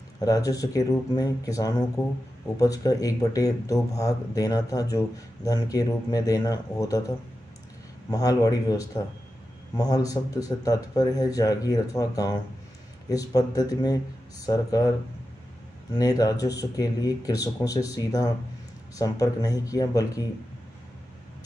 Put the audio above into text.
राजस्व के रूप में किसानों को उपज का 1/2 भाग देना था, जो धन के रूप में देना होता था। महालवाड़ी व्यवस्था। महल शब्द से तात्पर्य है जागीर अथवा गांव। इस पद्धति में सरकार ने राजस्व के लिए कृषकों से सीधा संपर्क नहीं किया, बल्कि।